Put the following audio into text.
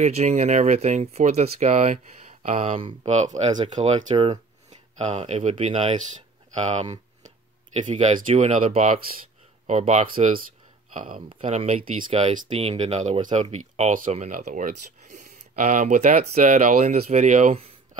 Packaging and everything for this guy. But as a collector, it would be nice if you guys do another box or boxes, kind of make these guys themed, in other words. That would be awesome, in other words. With that said, I'll end this video.